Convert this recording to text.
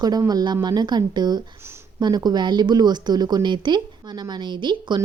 వల్ల మనకంటూ మనకు వాల్యుబుల్ వస్తువులు కొన్ని అయితే మనం అనేది.